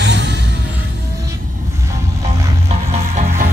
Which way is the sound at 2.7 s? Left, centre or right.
Right.